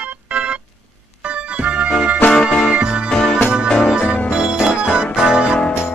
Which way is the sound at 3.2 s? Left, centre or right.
Centre.